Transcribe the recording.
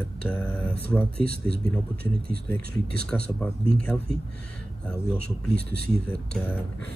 That throughout this, there's been opportunities to actually discuss about being healthy. We're also pleased to see that.